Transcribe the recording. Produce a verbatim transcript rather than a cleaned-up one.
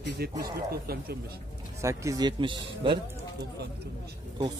Yuz yetmish bir to'qson uch o'n besh. Sakkiz yuz yetmish bir to'qson uch o'n besh.